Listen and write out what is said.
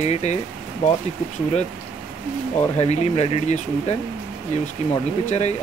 8A बहुत ही खूबसूरत और हैवीली एम्ब्रॉयडर्ड ये सूट है। ये उसकी मॉडल पिक्चर है।